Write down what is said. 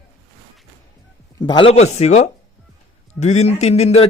ভালো করছি গো, 2 দিন 3 দিন ধরে।